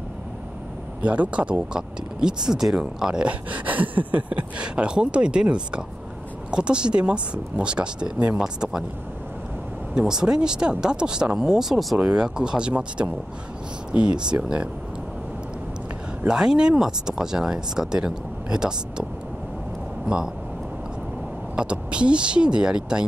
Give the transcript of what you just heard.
やるかどうかっていう。いつ出るんあれ。あれ本当に出るんすか？今年出ます？もしかして年末とかに。でもそれにしては、だとしたらもうそろそろ予約始まっててもいいですよね。来年末とかじゃないですか、出るの。下手すと。まあ、あと PC でやりたい。